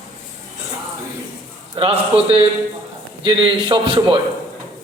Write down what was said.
রাজপথে যিনি সবসময়।